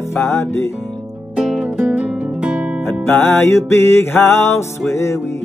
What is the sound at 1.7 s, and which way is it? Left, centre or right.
Music, right.